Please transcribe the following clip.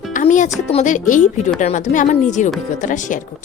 আমি আজকে তোমাদের এই ভিডিওটার মাধ্যমে আমার নিজের অভিজ্ঞতাটা শেয়ার করছি।